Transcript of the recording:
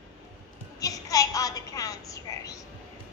Just collect all the crowns first.